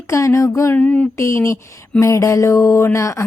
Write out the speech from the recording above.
కనుగొంటిని మెడలోన.